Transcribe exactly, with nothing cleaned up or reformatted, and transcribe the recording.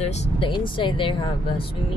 There's the inside there have a swimming.